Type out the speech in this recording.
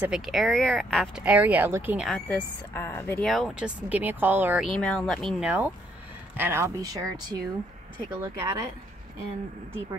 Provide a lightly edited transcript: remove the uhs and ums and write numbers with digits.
Specific area looking at this video, just give me a call or email and let me know, and I'll be sure to take a look at it in deeper.